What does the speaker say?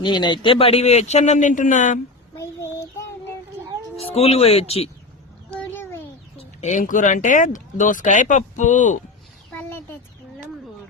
నేనైతే బడి పోయి అన్నం తింటున్నా. స్కూల్ పోయి వచ్చి. ఏం కూర అంటే దోసకాయ పప్పు. పల్లె తెచ్చుకున్నాం.